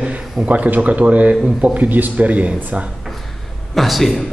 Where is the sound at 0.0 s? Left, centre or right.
Right.